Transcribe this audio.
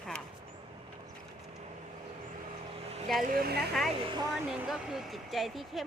ค่ะ อย่าลืมนะคะ อีกข้อหนึ่งก็คือจิตใจที่เข้ม